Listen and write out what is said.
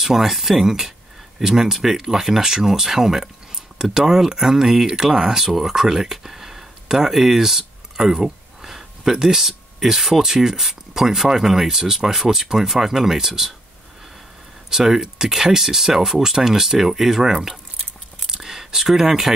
This one, I think, is meant to be like an astronaut's helmet. The dial and the glass, or acrylic, that is oval, but this is 40.5 millimeters by 40.5 millimeters. So the case itself, all stainless steel, is round. Screw down case.